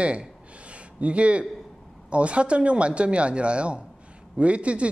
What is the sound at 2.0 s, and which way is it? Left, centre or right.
A man's voice, right.